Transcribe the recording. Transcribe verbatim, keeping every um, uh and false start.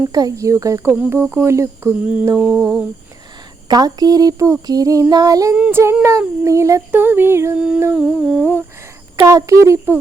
കയ്യുകൾ കൊമ്പു കുലുക്കുന്നു. കാക്കിരി പൂക്കിരി നാലഞ്ചെണ്ണം നിലത്തു വീഴുന്നു. കാക്കിരി.